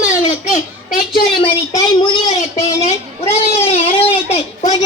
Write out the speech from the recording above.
அவர்களுக்கு பெற்றோரை மதித்தல், முதியோரை பேணல், உறவினர்களை அரவணைத்தல் போன்ற.